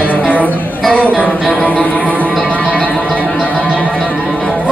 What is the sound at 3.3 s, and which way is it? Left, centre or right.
Music, centre.